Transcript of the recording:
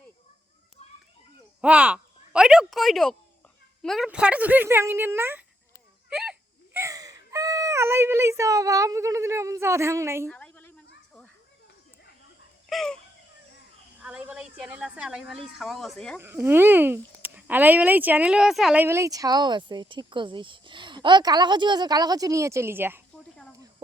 হ্যাঁ, ওইডুক ওইডুক, মই একটা ফটো তুলি ব্যাঙিনেন না। আলাই বেলাই সব, আমি কোনোদিন এমন সাধারণ নাই। আলাই বালাই চ্যানেল আছে, আলাই বালাই খাওয়াও আছে। হ্যাঁ। আলাই বেলাই চ্যানেলও আছে, আলাই বেলাই ছাওয়াও আছে, ঠিক করছিস। ও কালা কচু আছে, কালা কচু নিয়ে চলি যা।